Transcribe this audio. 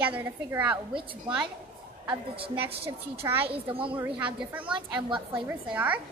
Together to figure out which one of the next chips you try is the one where we have different ones and what flavors they are.